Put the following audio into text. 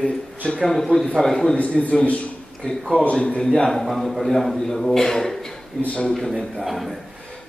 Cercando poi di fare alcune distinzioni su che cosa intendiamo quando parliamo di lavoro in salute mentale.